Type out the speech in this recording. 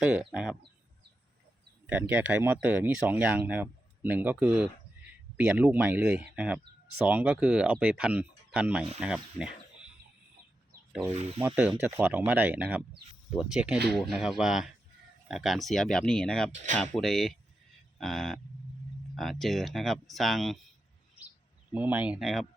ตอร์นะครับ การแก้ไขมอเตอร์มี 2 อย่างนะครับหนึ่งก็คือ เปลี่ยนลูกใหม่เลยนะครับสองก็คือเอาไปพันพันใหม่นะครับเนี่ย โดยมอเตอร์มันจะถอดออกมาได้นะครับ ตรวจเช็คให้ดูนะครับว่า อาการเสียแบบนี้นะครับ ถ้าผู้ใด เจอนะครับช่าง มือใหม่นะครับ